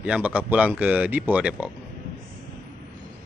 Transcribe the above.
Yang bakal pulang ke Dipo Depok.